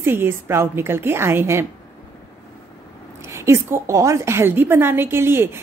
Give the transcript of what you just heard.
से ये स्प्राउट निकल के आए हैं। इसको और हेल्दी बनाने के लिए।